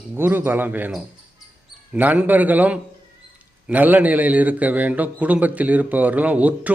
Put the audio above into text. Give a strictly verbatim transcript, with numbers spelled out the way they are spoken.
குரு பலம் வேணும். நண்பர்களும் நல்ல நிலையில் இருக்க வேண்டும். குடும்பத்தில் இருப்பவர்களும் ஒற்று.